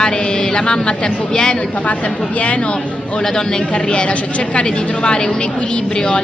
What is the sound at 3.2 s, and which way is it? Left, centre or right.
Speech, left.